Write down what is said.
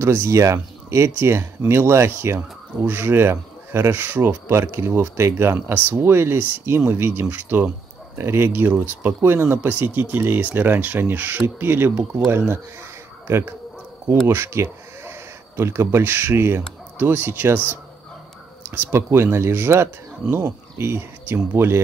Друзья, эти милахи уже хорошо в парке Львов Тайган освоились, и мы видим, что реагируют спокойно на посетителей. Если раньше они шипели буквально как кошки, только большие, то сейчас спокойно лежат, ну и тем более.